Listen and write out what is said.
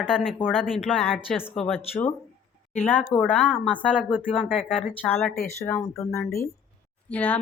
వాటర్ని కూడా దీంట్లో యాడ్ చేసుకోవచ్చు. ఇలా కూడా మసాలా గుత్తి వంకాయ కర్రీ చాలా టేస్ట్గా ఉంటుందండి. ఇలా.